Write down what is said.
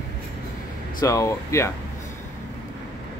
So, yeah.